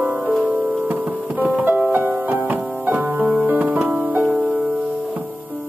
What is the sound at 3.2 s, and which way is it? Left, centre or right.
Music, centre.